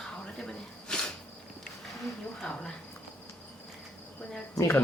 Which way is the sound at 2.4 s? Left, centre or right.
Centre.